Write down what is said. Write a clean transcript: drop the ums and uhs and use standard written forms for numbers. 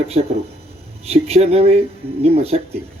ರಕ್ಷಕರು. ಶಿಕ್ಷಣವೇ ನಿಮ್ಮ ಶಕ್ತಿ.